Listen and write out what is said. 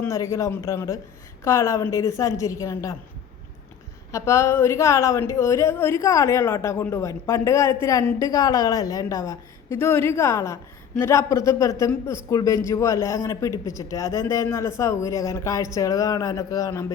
1.5 kilometre അങ്ങോട്ട് കാളവണ്ടിയിൽ സഞ്ചരിക്കണുണ്ടാ. അപ്പോൾ ഒരു കാളവണ്ടി ഒരു കാളയുള്ളൂ കേട്ടോ കൊണ്ടുപോകാൻ. പണ്ട് കാലത്ത് രണ്ട് കാളകളല്ലേ ഉണ്ടാവുക, ഇതൊരു കാള. എന്നിട്ട് അപ്പുറത്തും ഇപ്പുറത്തും സ്കൂൾ ബെഞ്ച് പോലെ അങ്ങനെ പിടിപ്പിച്ചിട്ട് അതെന്തായാലും നല്ല സൗകര്യമാണ്. കാരണം കാഴ്ചകൾ കാണാനൊക്കെ കാണാൻ പറ്റും.